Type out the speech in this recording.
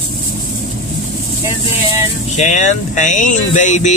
And then champagne, baby.